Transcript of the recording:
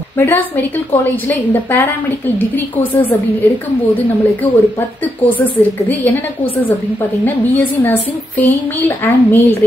Madras medical காலேஜில் இந்த paramedical degree courses அப்படின்னு எடுக்கும்போது நம்மளுக்கு ஒரு 10 கோர்சஸ் இருக்குது. என்னென்ன கோர்சஸ் அப்படின்னு பார்த்தீங்கன்னா BSc nursing female and male.